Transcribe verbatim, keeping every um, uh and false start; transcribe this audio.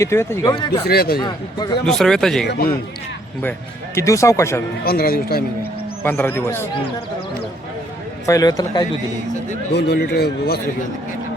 किती वेताची गाय? दुसरे येतात. दुसऱ्या वेताची आहे का? बर, किती दिवस अवकाश आहे अजून? पंधरा दिवस टायमिंग आहे. पंधरा दिवस. पहिल्या वेताला काय दूध दिली? दोन दोन लिटर वासरू पिऊन.